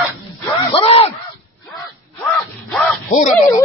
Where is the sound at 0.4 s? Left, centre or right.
Centre.